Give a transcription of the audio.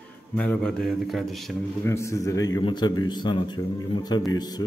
Merhaba değerli kardeşlerim. Bugün sizlere yumurta büyüsü anlatıyorum. Yumurta büyüsü.